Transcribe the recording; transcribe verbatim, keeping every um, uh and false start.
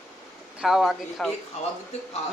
খাও আগে খাও। খাওয়া দিতে।